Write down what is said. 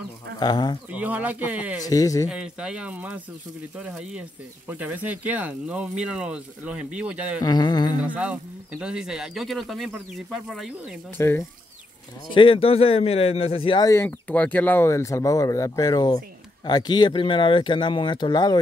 Ajá. Y ojalá que traigan más suscriptores ahí, porque a veces se quedan, no miran los en vivo ya retrasados. Entonces dice, yo quiero también participar por la ayuda. Entonces, Sí. Sí, entonces, mire, necesidad hay en cualquier lado del Salvador, ¿verdad? Pero aquí es primera vez que andamos en estos lados.